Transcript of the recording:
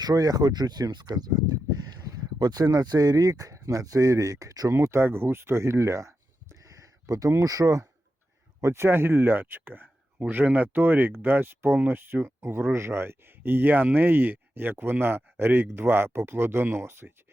Що я хочу цим сказати? Оце на цей рік, чому так густо гілля? Тому що оця гіллячка вже на той рік дасть повністю врожай. І я неї, як вона рік-два поплодоносить,